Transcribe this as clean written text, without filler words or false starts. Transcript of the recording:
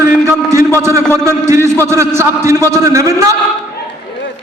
Income 3 বছরে করবেন, 30 বছরের চাপ 3 বছরে নেবেন না।